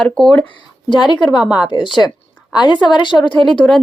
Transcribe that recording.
Code જારી કરવામાં આવ્યો છે. આજે સવારે શરૂ થયેલી ધોરણ